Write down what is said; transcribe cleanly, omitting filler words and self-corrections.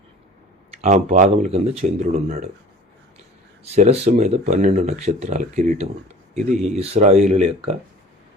ఆమె పాదముల కింద చంద్రుడు ఉన్నాడు. శిరస్సు మీద 12 నక్షత్రాల కిరీటం ఉంది. ఇది ఇశ్రాయేలుల యొక్క